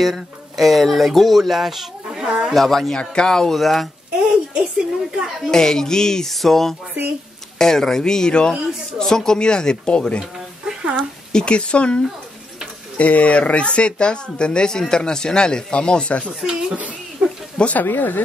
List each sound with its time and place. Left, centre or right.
0.0 s speech: centre
2.5 s a man's voice: centre
4.2 s a sound: centre
5.5 s a man's voice: centre
10.6 s a sound: centre
11.0 s speech: centre
16.3 s speech: centre
16.7 s a sound: right
17.6 s speech: left
17.8 s speech: left